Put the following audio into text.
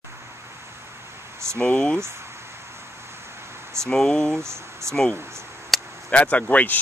Smooth, smooth, smooth. That's a great